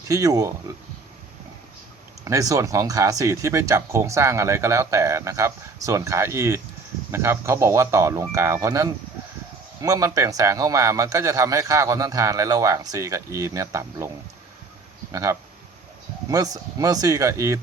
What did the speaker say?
ที่อยู่ ในส่วนของขา 4 ที่ไปจับโครงสร้างอะไรก็แล้วแต่นะครับ ส่วนขา E นะครับเขาบอกว่าต่อลงกาว เพราะนั้น เมื่อมันเปล่งแสงเข้ามา มันก็จะทำให้ค่าความต้านทานในระหว่าง C กับ E เนี่ยต่ำลง นะครับ เมื่อ C กับ E